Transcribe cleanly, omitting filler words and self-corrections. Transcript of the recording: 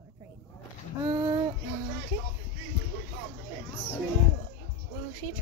Trade. Okay. Let's see. Will she